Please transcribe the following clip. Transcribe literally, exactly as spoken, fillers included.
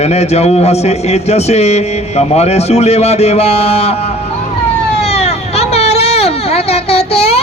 જેને જવું હશે એ જશે, તમારે શું લેવા દેવા? આ મારા અમથા કાકા તો.